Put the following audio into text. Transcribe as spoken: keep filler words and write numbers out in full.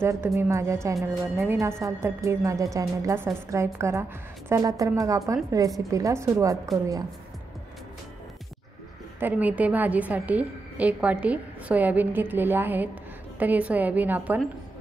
जर तुम्ही माझ्या चॅनलवर नवीन असाल तर प्लीज माझ्या चॅनलला सबस्क्राईब करा. चला तर मग आपण रेसिपीला सुरुवात करूया. तर मी ते भाजीसाठी एक वाटी सोयाबीन घेतलेले आहेत. तर हे सोयाबीन आपण